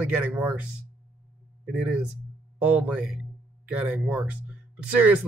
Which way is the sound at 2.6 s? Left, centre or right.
Right.